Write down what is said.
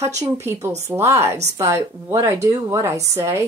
Touching people's lives by what I do, what I say.